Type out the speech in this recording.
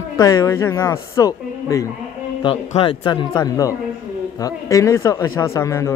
北位线啊，树林的快赞赞乐，然后印尼说二桥上面。